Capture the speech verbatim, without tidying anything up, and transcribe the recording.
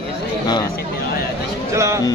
हाँ।